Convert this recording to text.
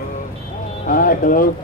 Hi, hello.